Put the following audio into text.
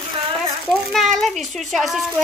Værsgo, Malle. Vi synes også, I skulle.